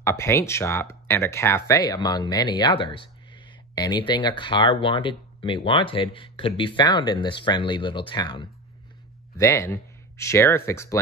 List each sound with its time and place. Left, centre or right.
0.0 s speech: centre